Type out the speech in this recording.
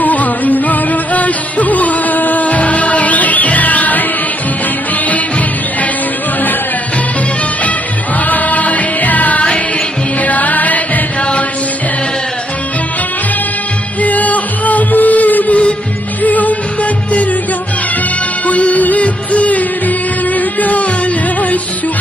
وعالنار أشواق. يا حبيبي يوم ما ترجع كل طير يرجع لعشه.